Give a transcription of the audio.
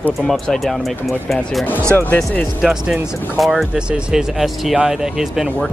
Flip them upside down to make them look fancier. So this is Dustin's car. This is his STI that he's been working.